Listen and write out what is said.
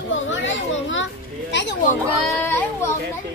Quần á, lấy quần á, lấy quần, lấy quần.